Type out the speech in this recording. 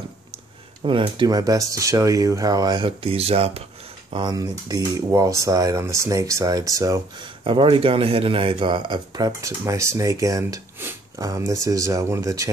I'm going to do my best to show you how I hook these up on the wall side, on the snake side. So I've already gone ahead and I've prepped my snake end. This is one of the